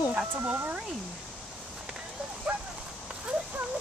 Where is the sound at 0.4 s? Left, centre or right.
Right.